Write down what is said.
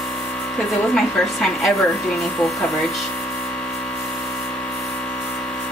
Because it was my first time ever doing a full coverage.